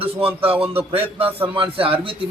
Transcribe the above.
ನಡೆಸುವಂತ ಒಂದು ಪ್ರಯತ್ನ ಸನ್ಮಾನಿಸಿ RB.